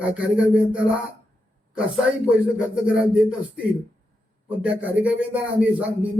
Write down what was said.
कार्यकारी अभियंत्याला कसाही पैसे खर्च करायला देत असतील, पण त्या कार्यकारी अभियंत्याला आम्ही.